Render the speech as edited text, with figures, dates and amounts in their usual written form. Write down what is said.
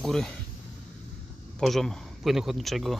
Góry poziom płynu chłodniczego.